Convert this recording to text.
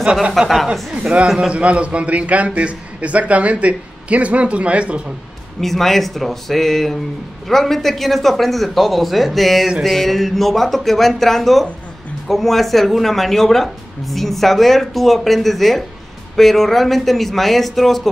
A dar patadas. ¿Verdad? No, sino a los contrincantes. Exactamente. ¿Quiénes fueron tus maestros, Juan? Mis maestros. Realmente aquí en esto aprendes de todos, ¿eh? Desde el novato que va entrando, cómo hace alguna maniobra, sin saber tú aprendes de él. Pero realmente mis maestros,